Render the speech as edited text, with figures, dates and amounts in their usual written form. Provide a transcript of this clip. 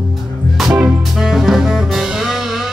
(no speech)